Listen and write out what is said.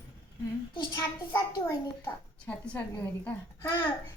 ती छातीसाठी व्हायली तर. छातीसारखी व्हायली का? हा.